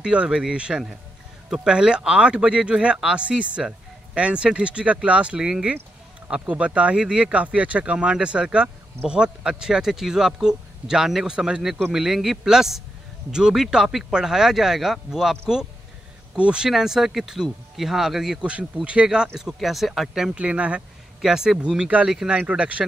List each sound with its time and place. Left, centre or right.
0.0 s speech: centre
16.3 s speech: centre
18.4 s speech: right
19.0 s speech: centre
20.3 s speech: right
21.2 s speech: centre
21.5 s speech: right